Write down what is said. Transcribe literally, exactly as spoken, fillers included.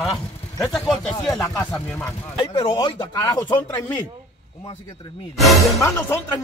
Esta es cortesía de la casa, mi hermano. Ay, pero oiga, carajo, son tres mil. ¿Cómo así que tres mil? Mi hermano, son tres mil.